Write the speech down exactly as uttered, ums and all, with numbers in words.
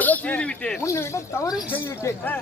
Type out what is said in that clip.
செய்துவிட்டேன். உன்னிடம் தவறு செய்துவிட்டேன்.